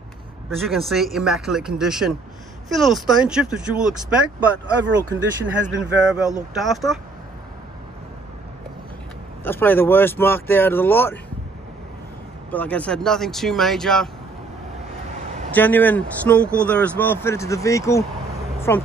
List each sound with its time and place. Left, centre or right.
0.6 s speech: centre
4.8 s speech: right
5.8 s speech: centre
9.4 s speech: centre
12.4 s speech: centre
15.5 s speech: centre